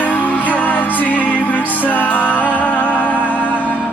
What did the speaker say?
แค่ที่ปรึกษา